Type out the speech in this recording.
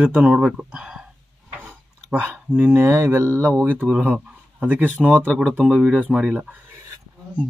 ಇರುತ್ತೋ ನೋಡಬೇಕು. ವಾ, ನಿನ್ನೆ ಇವೆಲ್ಲ ಹೋಗಿತ್ತು ಗುರು, ಅದಕ್ಕೆ ಸ್ನೋ ಹತ್ರ ಕೂಡ ತುಂಬ ವೀಡಿಯೋಸ್ ಮಾಡಿಲ್ಲ.